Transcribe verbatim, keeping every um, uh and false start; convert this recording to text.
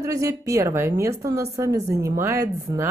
Друзья, первое место у нас с вами занимает знак.